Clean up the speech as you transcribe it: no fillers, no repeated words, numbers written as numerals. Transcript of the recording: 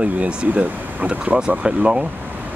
You can see the claws are quite long.